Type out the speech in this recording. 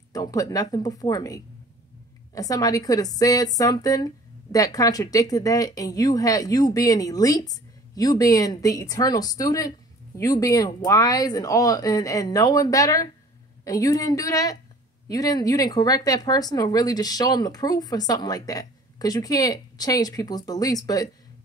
Don't put nothing before me. And somebody could have said something that contradicted that, and you being elite, you being the eternal student, you being wise and all and knowing better, and you didn't do that. You didn't correct that person or really just show them the proof or something like that. Because you can't change people's beliefs, but